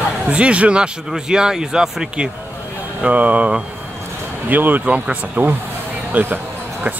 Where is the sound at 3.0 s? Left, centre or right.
Right.